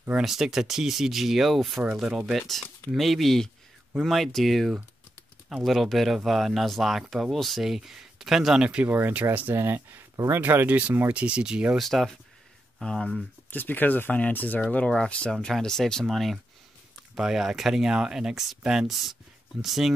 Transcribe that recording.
We're going to stick to TCGO for a little bit. Maybe we might do a little bit of Nuzlocke, but we'll see. Depends on if people are interested in it. But we're going to try to do some more TCGO stuff. Just because the finances are a little rough, so I'm trying to save some money by cutting out an expense and seeing